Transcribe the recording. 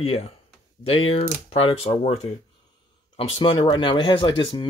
Yeah, their products are worth it. I'm smelling it right now. It has like this.